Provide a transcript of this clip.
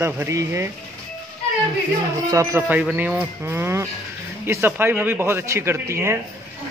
भरी है, साफ सफाई बनी हो। ये सफाई भाभी बहुत अच्छी करती हैं।